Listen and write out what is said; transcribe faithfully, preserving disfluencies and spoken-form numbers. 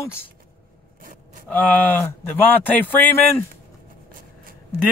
Uh, Devonta Freeman.